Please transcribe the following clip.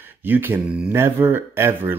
You can never, ever